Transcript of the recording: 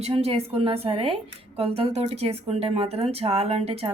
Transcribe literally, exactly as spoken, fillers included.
కొంచెం చేసుకున్నా సరే కొలతలతోటి చేసుకుంటే మాత్రం చాలా అంటే చాలా.